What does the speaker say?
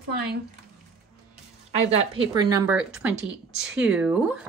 Flying. I've got paper number 22.